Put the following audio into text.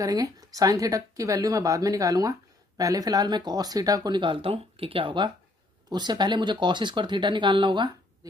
करेंगे। Sine theta की value मैं बाद में निकालूंगा, पहले फ़िलहाल मैं कॉस थीटा को निकालता हूँ कि क्या होगा। उससे पहले मुझे cos square theta निकालना होगा।